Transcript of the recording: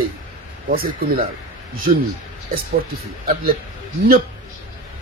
Conseil communal, jeunes yi, sportifs yi, athlètes, ñëpp.